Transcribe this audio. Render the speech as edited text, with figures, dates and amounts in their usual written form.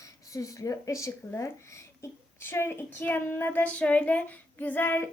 Süslü, ışıklı. Şöyle iki yanına da şöyle güzel.